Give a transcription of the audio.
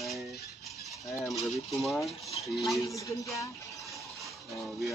Hi, I am Ravi Kumar. She My name is Gunja. We